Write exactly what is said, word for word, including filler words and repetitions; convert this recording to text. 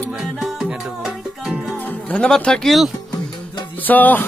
ধন্যবাদ থাকিল। চ'।